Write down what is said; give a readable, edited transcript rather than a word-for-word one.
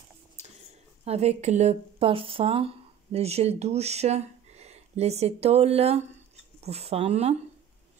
Avec le parfum, le gel douche, les étoiles pour femmes.